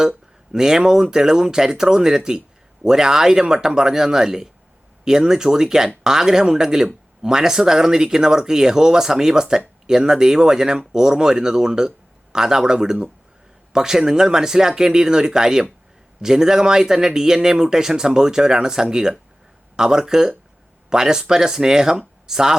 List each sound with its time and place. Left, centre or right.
0.5 s speech: centre